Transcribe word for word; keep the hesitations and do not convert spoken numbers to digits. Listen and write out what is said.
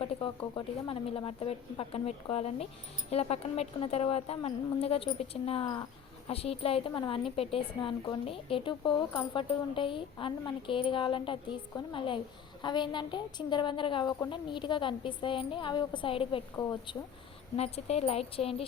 ఒక్కొక్కటిగా మనం ఇలా మడత పెట్టుకుని పక్కన పెట్టుకోవాలండి. ఇలా పక్కన పెట్టుకున్న తర్వాత మనం ముందుగా చూపించిన ఆ షీట్లో అయితే మనం అన్నీ పెట్టేసినాం అనుకోండి, ఎటు పోవు, కంఫర్ట్గా ఉంటాయి. అండ్ మనకి ఏది కావాలంటే అది తీసుకొని మళ్ళీ అవి అవి ఏంటంటే చిందరవందరగా అవ్వకుండా నీట్గా కనిపిస్తాయండి. అవి ఒక సైడ్కి పెట్టుకోవచ్చు. నచ్చితే లైక్ చేయండి.